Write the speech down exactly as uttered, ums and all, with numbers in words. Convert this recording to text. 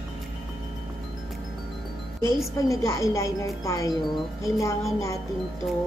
Guys, pag nag-eyeliner tayo, kailangan natin to.